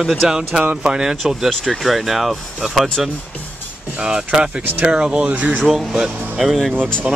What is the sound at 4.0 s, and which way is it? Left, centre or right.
Speech, centre.